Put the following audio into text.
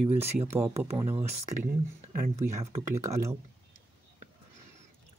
We will see a pop-up on our screen and we have to click allow.